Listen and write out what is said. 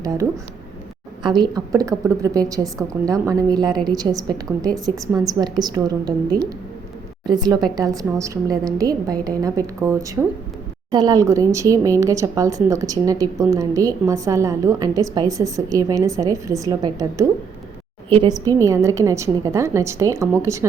ఉంటారు. అవి అప్పటికప్పుడు ప్రిపేర్ చేసుకోకుండా మనం ఇలా రెడీ చేసి పెట్టుకుంటే 6 మంత్స్ వరకు స్టోర్ ఉంటుంది. ఫ్రిడ్జ్లో పెట్టాల్సిన అవసరం లేదండి, బయటైనా పెట్టుకోవచ్చు. మసాలాల గురించి మెయిన్గా చెప్పాల్సింది ఒక చిన్న టిప్ ఉందండి. మసాలాలు అంటే స్పైసెస్ ఏవైనా సరే ఫ్రిడ్జ్లో పెట్టద్దు. ఈ రెసిపీ మీ అందరికీ నచ్చింది కదా, నచ్చితే అమ్మో కిచెన్.